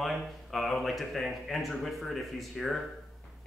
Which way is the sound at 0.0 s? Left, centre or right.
Centre.